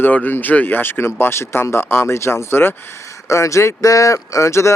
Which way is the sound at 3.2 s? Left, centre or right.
Left.